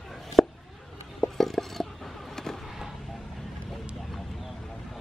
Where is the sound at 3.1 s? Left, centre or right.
Centre.